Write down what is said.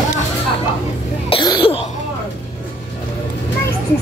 Nice to